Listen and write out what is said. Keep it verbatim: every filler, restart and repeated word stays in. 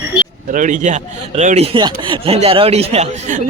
રવડી ગયા, રવડી ગયા, સંજય રવડી ગયા.